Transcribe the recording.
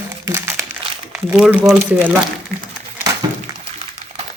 Gold balls ಇವೆಲ್ಲ.